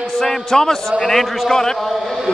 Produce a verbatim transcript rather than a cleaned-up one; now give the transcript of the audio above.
Sam Thomas, and Andrew's got it.